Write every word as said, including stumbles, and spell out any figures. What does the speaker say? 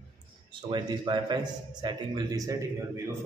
So guys, this Wi-Fi setting will reset in your Vivo phone.